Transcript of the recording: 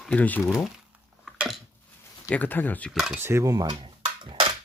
이런 식으로 깨끗하게 할 수 있겠죠. 세 번 만에. 예.